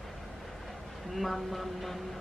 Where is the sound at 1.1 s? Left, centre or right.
Centre.